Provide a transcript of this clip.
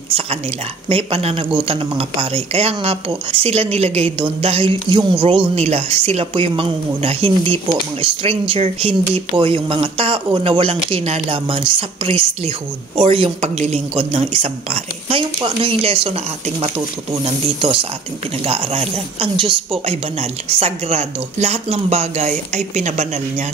Sa kanila. May pananagutan ng mga pare. Kaya nga po sila nilagay doon dahil yung role nila, sila po yung mangunguna, hindi po mga stranger, hindi po yung mga tao na walang kinalaman sa priestlyhood or yung paglilingkod ng isang pare. Ngayon po, ano yung lesson na ating matututunan dito sa ating pinag-aaralan? Ang Diyos po ay banal, sagrado. Lahat ng bagay ay pinabanal niya.